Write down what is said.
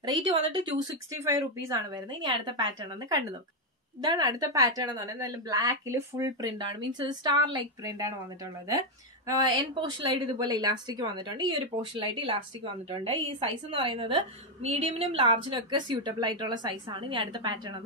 Rate വന്നിട്ട് 265 rupees ആണ് വരുന്നത്. ഇനി അടുത്ത പാറ്റേൺ ഒന്ന് കണ്ടു നോക്കാം. ഇതാണ് അടുത്ത പാറ്റേൺ എന്ന് പറയുന്നത്. നല്ല ബ്ലാക്കിൽ ഫുൾ പ്രിന്റ് ആണ്, means star like print ആണ് വന്നിട്ടുള്ളത്. എൻ പോർഷനിലായിട്ട് ഇതുപോലെ ഇലാസ്റ്റിക് വന്നിട്ടുണ്ട്. ഈ ഒരു പോർഷനിലായിട്ട് ഇലാസ്റ്റിക് വന്നിട്ടുണ്ട്. ഈ സൈസ് എന്ന് പറയുന്നത് മീഡിയമിനും ലാർജിനും ഒക്കെ സ്യൂട്ടബിൾ ആയിട്ടുള്ള സൈസാണ്. ഇനി അടുത്ത പാറ്റേൺ ഒന്ന്.